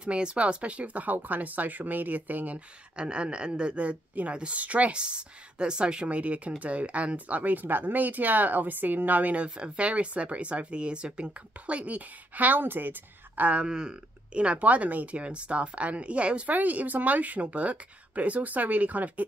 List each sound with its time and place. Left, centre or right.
0.0 s speech: right
3.0 s speech: right
13.4 s speech: right